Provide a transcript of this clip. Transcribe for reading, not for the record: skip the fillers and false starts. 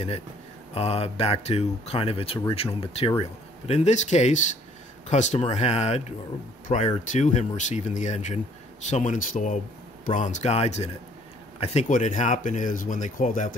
In it back to kind of its original material. But in this case, customer had, or prior to him receiving the engine, someone installed bronze guides in it. I think what had happened is when they called out the